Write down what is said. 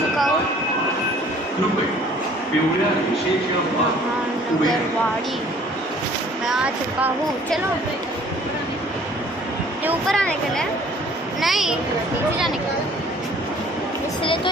चुका हूँ। कृपया पिवळ्या रेषेच्या बाहेर उभे राहा. महानगरवाड़ी मैं आ चुका हूँ। चलो, ये ऊपर आने के लिए नहीं, नीचे जाने के लिए, इसलिए तो।